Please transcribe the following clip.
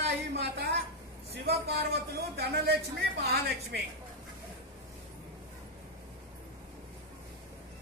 Mata, Shiva పార్వతులు, Dhanalakshmi, Mahalakshmi.